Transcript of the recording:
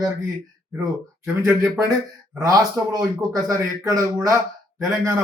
గారికి మీరు క్షమించండి చెప్పండి. రాష్ట్రంలో ఇంకొకసారి ఎక్కడ కూడా తెలంగాణ.